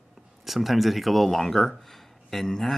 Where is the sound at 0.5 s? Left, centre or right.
Centre.